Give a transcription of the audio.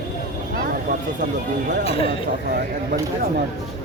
আমার বাপ চাচা, আমরা দুই ভাই, আমার চাচা এক বাড়িতে, আমার।